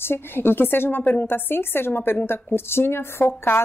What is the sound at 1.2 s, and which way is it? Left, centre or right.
A woman's voice, left.